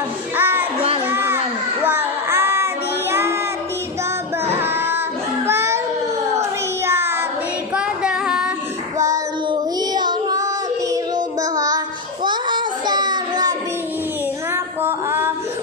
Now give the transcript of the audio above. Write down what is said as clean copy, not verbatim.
Wal adiyati dabha wal muriyati qadha wal mughirati rubha wa asarra bihi naqaa.